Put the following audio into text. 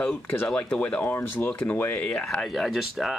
Because I like the way the arms look and the way, yeah, I